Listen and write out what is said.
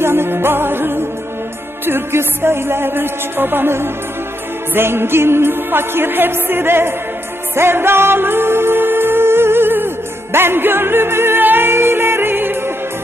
Yanık bağrı, türkü söyler çobanı. Zengin fakir hepsi de sevdalı. Ben gönlümü eylerim.